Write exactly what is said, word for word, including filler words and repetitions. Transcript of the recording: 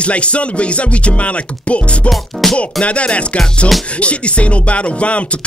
Like sun rays, I read your mind like a book. Spark the talk, now that ass got tough. Shit, this ain't no battle rhyme to.